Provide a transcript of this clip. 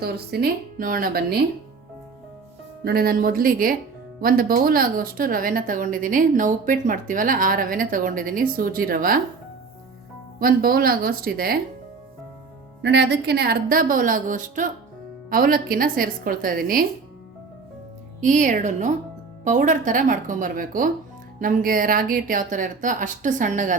ತೋರಿಸ್ತೀನಿ, ನೋಡೋಣ ಬನ್ನಿ. ನೋಡಿ, ನಾನು ಮೊದಲಿಗೆ ಒಂದು ಬೌಲ್ ಆಗುವಷ್ಟು ರವೆನ ತಗೊಂಡಿದ್ದೀನಿ. ನಾವು ಉಪ್ಪಿಟ್ಟು ಮಾಡ್ತೀವಲ್ಲ, ಆ ರವೆನೇ ತಗೊಂಡಿದ್ದೀನಿ, ಸೂಜಿ ರವೆ. ಒಂದು ಬೌಲ್ ಆಗುವಷ್ಟಿದೆ ನೋಡಿ. ಅದಕ್ಕೇ ಅರ್ಧ ಬೌಲ್ ಆಗುವಷ್ಟು ಅವಲಕ್ಕಿನ ಸೇರಿಸ್ಕೊಳ್ತಾ ಇದ್ದೀನಿ. ಈ ಎರಡನ್ನು ಪೌಡರ್ ಥರ ಮಾಡ್ಕೊಂಬರ್ಬೇಕು. ನಮಗೆ ರಾಗಿ ಹಿಟ್ಟು ಯಾವ ಥರ ಇರುತ್ತೋ ಅಷ್ಟು ಸಣ್ಣಗಾದ.